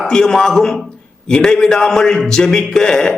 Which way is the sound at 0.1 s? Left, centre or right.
Centre.